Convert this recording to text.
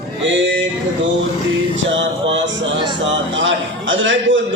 1, 2, 3, 4, 5, 6, 7, 8. अजून आहे कोण?